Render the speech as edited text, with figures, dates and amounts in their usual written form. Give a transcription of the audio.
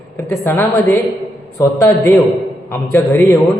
तर त्या सणामध्ये स्वतः देव आमच्या घरी येऊन.